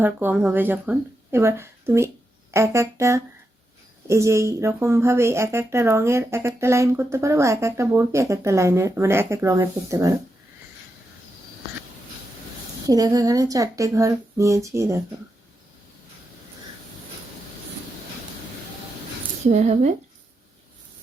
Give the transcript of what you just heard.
ঘর কম হবে যখন। এবার তুমি এক একটা এই যে এইরকমভাবে এক একটা রঙের এক একটা লাইন করতে পারো, বা এক একটা বরফি এক একটা লাইনের, মানে এক এক রঙের করতে পারো। এই দেখো এখানে চারটে ঘর নিয়েছি, দেখো এবার হবে।